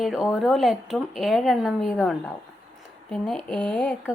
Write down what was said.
ഓരോ ലെറ്ററും 7 എണ്ണം വീതം ഉണ്ടാവും. പിന്നെ എ ഒക്കെ.